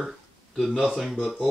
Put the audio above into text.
Did nothing but